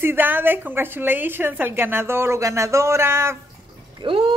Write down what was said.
Felicidades, congratulations al ganador o ganadora.